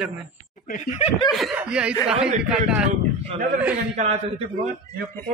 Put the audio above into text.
ये इतना ही काटा है।